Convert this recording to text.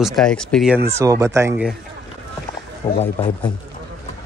उसका एक्सपीरियंस वो बताएंगे। ओ भाई भाई भाई।